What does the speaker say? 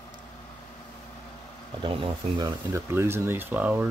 I don't know if I'm going to end up losing these flowers.